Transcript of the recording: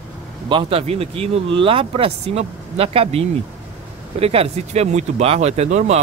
O barro tá vindo aqui, indo lá pra cima na cabine. Falei, cara, se tiver muito barro é até normal.